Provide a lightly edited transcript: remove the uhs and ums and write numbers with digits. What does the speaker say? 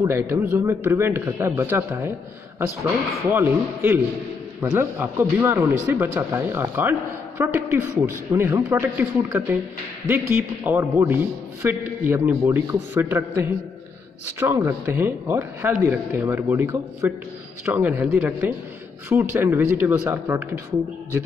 Food items जो हमें prevent करता है, बचाता है, us from falling इल, मतलब आपको बीमार होने से बचाता है, are called protective foods, उन्हें हम प्रोटेक्टिव फूड कहते हैं। They keep our body fit, ये अपनी बॉडी को फिट रखते हैं, स्ट्रांग रखते हैं और हेल्दी रखते हैं। हमारी बॉडी को fit, strong and healthy रखते हैं। Fruits and vegetables are protective food. जितने